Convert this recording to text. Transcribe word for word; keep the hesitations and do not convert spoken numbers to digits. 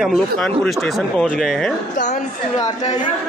हम लोग कानपुर स्टेशन पहुंच गए हैं। कानपुर आता है।